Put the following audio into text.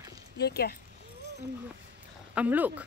ये क्या? अमलुक।